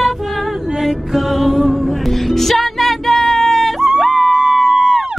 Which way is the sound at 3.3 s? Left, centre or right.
Centre.